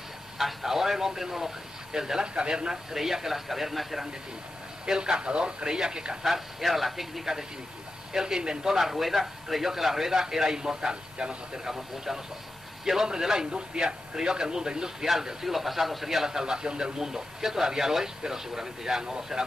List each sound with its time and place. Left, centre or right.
0.4 s a man's voice: centre
4.8 s speech: centre
6.2 s a man's voice: centre
15.0 s speech: centre
16.3 s a man's voice: centre